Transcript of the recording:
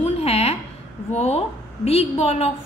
है वो big ball of.